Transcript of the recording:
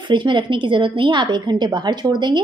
Fridge में रखने की ज़रूरत नहीं है, आप 1 घंटे बाहर छोड़ देंगे।